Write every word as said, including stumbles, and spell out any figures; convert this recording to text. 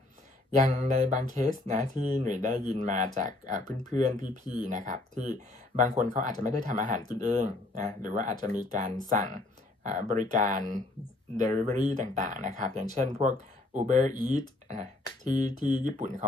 อย่างในบางเคสนะที่หนุ่ยได้ยินมาจากเพื่อนๆพี่ๆนะครับที่บางคนเขาอาจจะไม่ได้ทำอาหารกินเองนะหรือว่าอาจจะมีการสั่ง บริการ Delivery ต่างๆนะครับ อย่างเช่นพวก Uber Eats ที่ที่ญี่ปุ่นเขา